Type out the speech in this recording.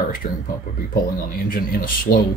Gyrosteering pump would be pulling on the engine in a slow